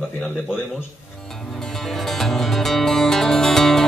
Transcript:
Nacional de Podemos.